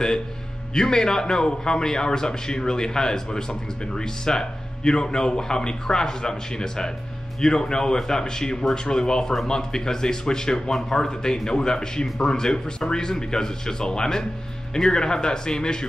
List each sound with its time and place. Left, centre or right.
0.7 s a man's voice: left